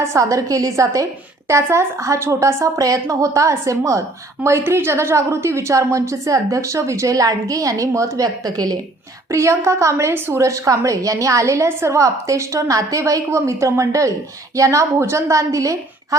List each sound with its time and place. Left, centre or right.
0.0 s a woman's voice: right
1.6 s speech: right
2.7 s a woman's voice: right
8.4 s a woman's voice: right
9.3 s a woman's voice: right